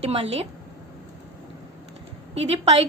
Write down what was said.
మళ్ళీ ఇది పై.